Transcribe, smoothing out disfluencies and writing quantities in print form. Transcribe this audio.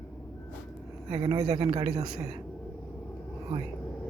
দেখেন, ওই দেখেন গাড়ি যাচ্ছে ওই।